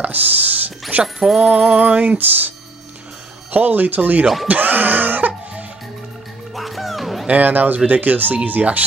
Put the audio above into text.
Checkpoint! Holy Toledo! And that was ridiculously easy, actually.